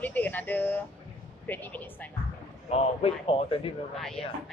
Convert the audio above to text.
Take another 20 minutes time. Oh, wait for 20 minutes. Ah, yes.